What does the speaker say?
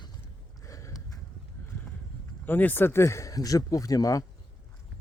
No niestety grzybków nie ma.